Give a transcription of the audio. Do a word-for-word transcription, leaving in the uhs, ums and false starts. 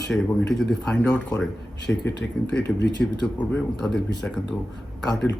এবং এটি যদি ফাইন্ড আউট করে, সেক্ষেত্রে কিন্তু এটি ব্রিচের ভিতর পড়বে এবং তাদের ভিসা কিন্তু কার্টেল।